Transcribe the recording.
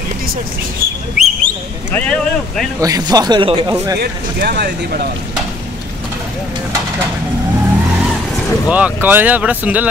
ओए पागल हो गया हूँ मैं। वाह, कॉलेज बड़ा सुंदर।